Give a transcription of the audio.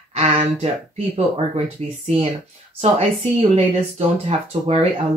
And people are going to be seeing. So I see you ladies don't have to worry. A